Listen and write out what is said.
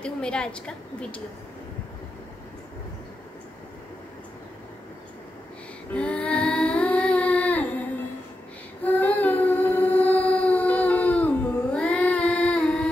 हूँ मेरा आज का वीडियो।